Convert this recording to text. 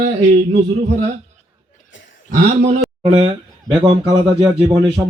Ei nojuru pore ar mone Begom Khaleda Ziar jiboni.